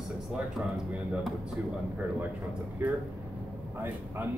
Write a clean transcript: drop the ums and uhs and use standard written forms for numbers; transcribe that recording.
6 electrons, we end up with 2 unpaired electrons up here. I'm